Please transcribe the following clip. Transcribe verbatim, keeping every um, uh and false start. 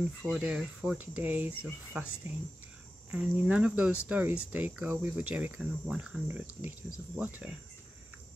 For their forty days of fasting. And in none of those stories they go with a jerrycan of one hundred liters of water.